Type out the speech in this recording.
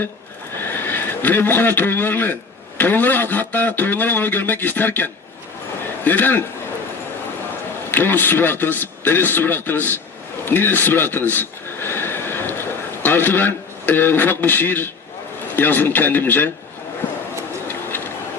Ve bu kadar torunları hatta torunları onu görmek isterken neden torunsuz bıraktınız, dedesiz bıraktınız, ninesiz bıraktınız? Artı ben ufak bir şiir yazdım kendimce.